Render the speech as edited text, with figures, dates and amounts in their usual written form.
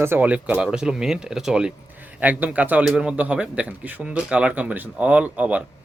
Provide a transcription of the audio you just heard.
আছে olive colour, ওটা ছিল মিন্ট, এটা হচ্ছে অলিভ, একদম কাঁচা অলিভের মধ্যে হবে। দেখেন কি সুন্দর colour combination all over.